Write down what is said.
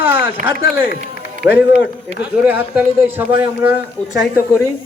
হাততালি, very good. একটু জোরে হাততালি দেই সবাই, আমরা উৎসাহিত করি।